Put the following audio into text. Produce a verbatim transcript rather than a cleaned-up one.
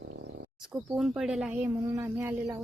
खूप ऊन पडेल आहे म्हणून आम्ही आलेलो आहोत.